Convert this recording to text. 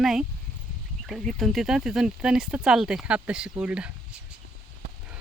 नाही तर इथून तिथं, तिथून तिथं नुसतं चालतंय. आत्ताशी उलट.